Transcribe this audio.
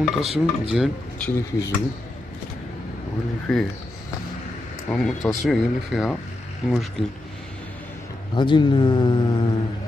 Alimentation ديال التلفزيون واللي فيه alimentation هي اللي فيها مشكل. غادي.